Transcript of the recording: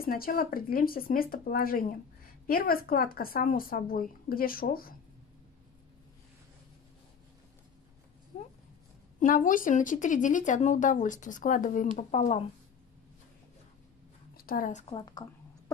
Сначала определимся с местоположением. Первая складка, само собой, где шов. На 8, на 4 делить одно удовольствие. Складываем пополам. Вторая складка.